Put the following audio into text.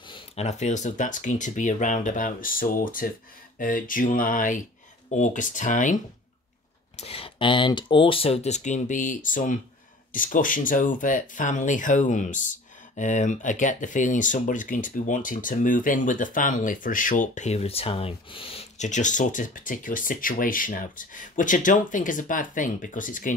And I feel as though that's going to be around about sort of July, August time. And also there's going to be some discussions over family homes. I get the feeling somebody's going to be wanting to move in with the family for a short period of time to just sort a particular situation out, which I don't think is a bad thing, because it's going